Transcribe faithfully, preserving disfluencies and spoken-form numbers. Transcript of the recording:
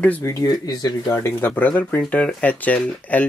This video is regarding the Brother printer H L L.